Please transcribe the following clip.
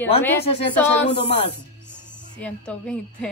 ¿Cuántos 60 segundos más? 120.